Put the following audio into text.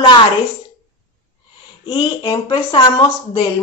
Y empezamos del